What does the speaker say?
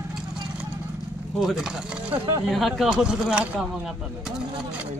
वो देखा यहाँ का होता तो यहाँ का मंगाता।